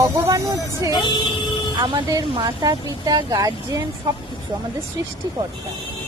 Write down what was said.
ভগবান হচ্ছে আমাদের মাতা পিতা, গার্জিয়ান, সব কিছু, আমাদের সৃষ্টিকর্তা।